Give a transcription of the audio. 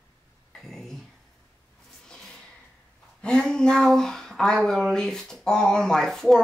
Okay. And now I will lift all my 4